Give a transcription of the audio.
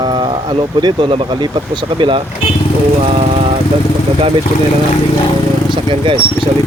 Ano po dito na makalipat po sa kabila kung gagamit po tayo ng ating sasakyan, guys, especially.